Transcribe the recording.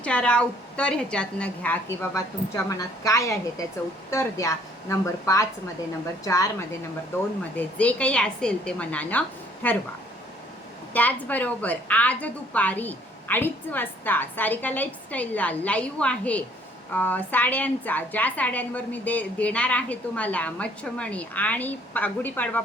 विचारा, उत्तर ह्याच्यातनं घ्या की बाबा तुमच्या मनात काय आहे त्याचं उत्तर द्या. नंबर 5मध्ये, नंबर 4मध्ये, नंबर 2मध्ये जे काही असेल ते मनानं ठरवा. त्याचबरोबर आज दुपारी 2:30 वाजता सारिका लाईफस्टाईलला लाईव्ह आहे साड्यांचा, ज्या साड्यांवर मी देणार आहे तुम्हाला मच्छमणी आणि गुढीपाडवा.